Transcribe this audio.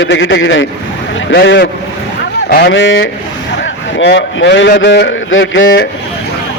দেখি দেখি নাই। যাই হোক, আমি মহিলাদেরকে।